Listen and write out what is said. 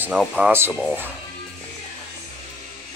Now possible.